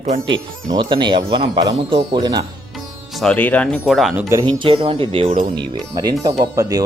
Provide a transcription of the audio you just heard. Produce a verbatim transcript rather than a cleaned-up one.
నూతన యవ్వన బలముతో కూడిన శరీరాన్ని కూడా అనుగ్రహించేటువంటి దేవుడవు నీవే. మరింత గొప్ప దేవుడు.